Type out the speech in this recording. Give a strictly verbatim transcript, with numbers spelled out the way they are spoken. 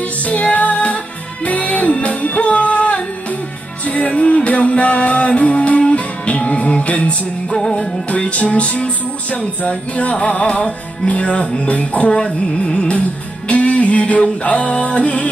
声，面两款，情两难。人间千古过深，心事谁知影？命两款，义两难。